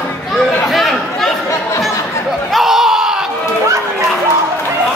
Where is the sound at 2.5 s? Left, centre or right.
Centre.